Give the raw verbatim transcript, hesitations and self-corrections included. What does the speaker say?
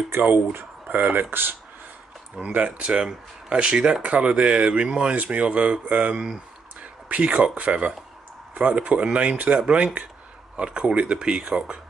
Gold Pearl Ex, and that um, actually that colour there reminds me of a um, peacock feather. If I had to put a name to that blank, I'd call it the peacock.